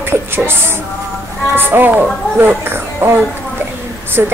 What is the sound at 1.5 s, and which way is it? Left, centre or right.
A woman's voice, right.